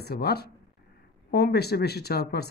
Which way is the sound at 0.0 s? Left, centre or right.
Left.